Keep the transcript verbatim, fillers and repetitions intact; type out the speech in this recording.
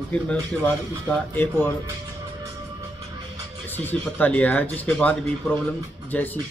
फिर मैं उसके बाद उसका एक और शीशी पत्ता लिया है, जिसके बाद भी प्रॉब्लम जैसी।